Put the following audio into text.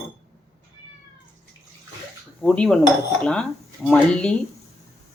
பொடி ஒன்று வறுத்துக்கலாம். மல்லி.